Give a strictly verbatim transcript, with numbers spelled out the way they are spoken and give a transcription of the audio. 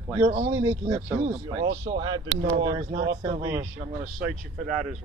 You're only making We have several accused. You also had the dog No, there is not off the several. leash, and I'm gonna cite you for that as